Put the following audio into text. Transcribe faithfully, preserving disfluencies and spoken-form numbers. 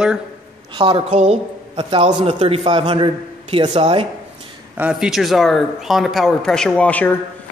Hot or cold, a thousand to thirty-five hundred P S I. Uh, features our Honda powered pressure washer.